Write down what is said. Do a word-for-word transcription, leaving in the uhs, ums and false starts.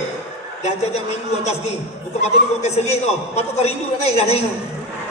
Dah tiap-tiap minggu atas ni. Bukan patut kau pakai serit tau. Patut kau rindu nak naik dah naik.